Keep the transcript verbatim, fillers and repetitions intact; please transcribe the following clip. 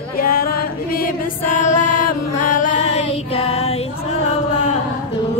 Ya Rabbi salam alaika salawatu.